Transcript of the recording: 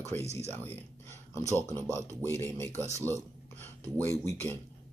Crazies out here. I'm talking about the way they make us look, the way we can.